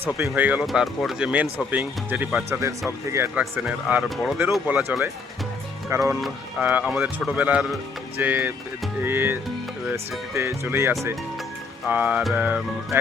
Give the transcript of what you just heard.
Shopping হয়ে গেল, তারপর যে মেন শপিং, যেটি বাচ্চাদের সব থেকে অ্যাট্রাকশনের আর বড়দেরও বলা চলে, কারণ আমাদের ছোটোবেলার যে স্মৃতিতে চলেই আসে। আর।